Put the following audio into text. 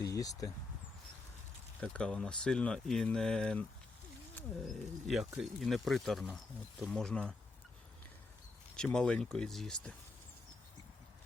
Їсти. Така вона сильно і не приторна. От, то можна чималенько і з'їсти.